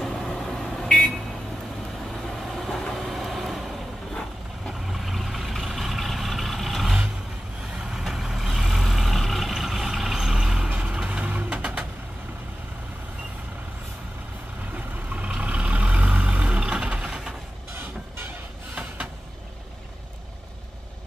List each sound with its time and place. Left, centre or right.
0.0 s vehicle: centre
2.5 s train: centre
2.9 s vehicle: centre
11.1 s vehicle: right
15.1 s vehicle: right